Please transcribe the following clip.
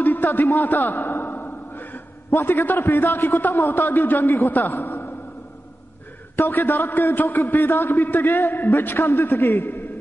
دیتا تی ماتا۔ وقتی کہ ترا پیداکی کتا، ما وتا گیو جنگی کتا۔ تو کہ درتکے چوک پیداک بیتگے، بچکندتگے۔